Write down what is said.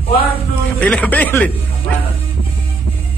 Pilipili.